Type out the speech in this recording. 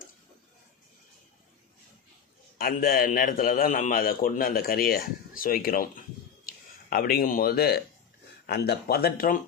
அந்த நேரத்தில் தான் நம்ம அதை கொண்டு அந்த கறியை சுவைக்கிறோம். அப்படிங்கும்போது அந்த பதற்றம்.